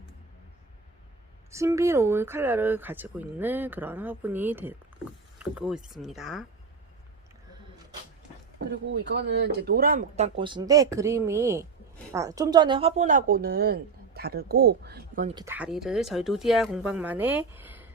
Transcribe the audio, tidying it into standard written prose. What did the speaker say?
신비로운 컬러를 가지고 있는 그런 화분이 되고 있습니다. 그리고 이거는 이제 노란 목단꽃인데 그림이 좀 전에 화분하고는 다르고 이건 이렇게 다리를 저희 루디아 공방만의